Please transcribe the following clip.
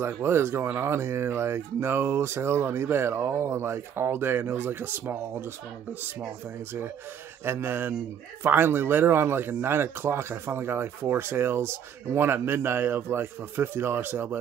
Like, what is going on here? Like, no sales on eBay at all, and like all day, and it was like a small, just one of the small things here. And then finally later on, like at 9 o'clock, I finally got like 4 sales and one at midnight of like a $50 sale. But